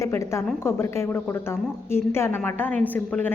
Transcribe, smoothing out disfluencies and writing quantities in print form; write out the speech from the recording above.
పెడతాను, కొబ్బరికాయ కూడా కొడతాము. ఇంతే అన్నమాట. నేను సింపుల్గానే.